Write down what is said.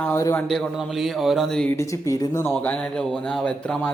ആ ഒരു വണ്ടിയെ കൊണ്ട് നമ്മൾ ഈ ഓരോന്നിനും ഇടിച്ച് പിരുന്ന് നോക്കാനായിട്ട് പോകുന്നത്. അപ്പോൾ എത്ര.